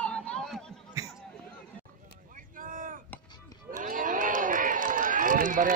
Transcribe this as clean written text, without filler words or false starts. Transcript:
Bowling.